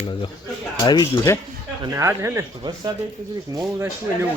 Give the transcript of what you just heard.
જો આવી ગયું છે. અને આજ છે ને વરસાદ એ જરીક મોડું રાખ્યું હોય ને એવું.